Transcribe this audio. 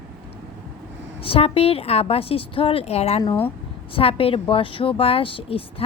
সাপের আবাসস্থল এড়ানো, সাপের বসবাস স্থান।